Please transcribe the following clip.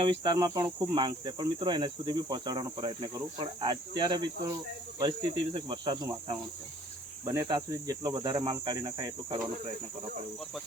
વિસ્તારમાં પણ ખૂબ માંગ છે, પણ મિત્રો, એને સુધી બી પહોંચાડવાનો પ્રયત્ન કરું. પણ અત્યારે મિત્રો, પરિસ્થિતિ એવી છે કે વરસાદનું વાતાવરણ છે. બને ત્યાં સુધી જેટલો વધારે માલ કાઢી નાખાય એટલો કાઢવાનો પ્રયત્ન કરવો પડે.